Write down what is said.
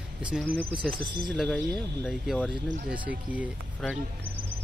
इसमें हमने कुछ एसेसरीज लगाई है हुंडई के ओरिजिनल, जैसे कि ये फ्रंट।